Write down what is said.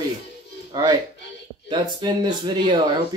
Alright, that's been this video. I hope you